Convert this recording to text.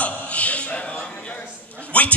We